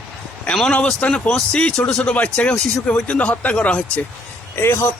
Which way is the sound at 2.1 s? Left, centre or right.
Left.